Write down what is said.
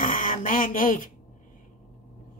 Mandate.